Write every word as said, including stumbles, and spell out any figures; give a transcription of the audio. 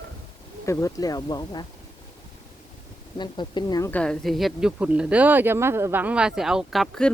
ไปเบิดแล้วบอกว่า แม่นข่อยเป็นหยังก็สิเฮ็ดอยู่พุ่นละเด้ออย่ามาหวังว่าสิเอากลับคืน